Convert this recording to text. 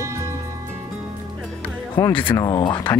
本日の谷。